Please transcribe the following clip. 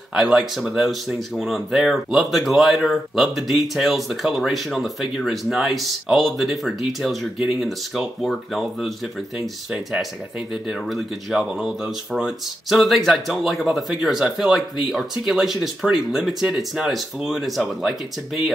I like some of those things going on there. Love the glider. Love the details. The coloration on the figure is nice. All of the different details you're getting in the sculpt work and all of those different things is fantastic. I think they did a really good job on all of those fronts. Some of the things I don't like about the figure is I feel like the articulation is pretty limited. It's not as fluid as I would like it to be.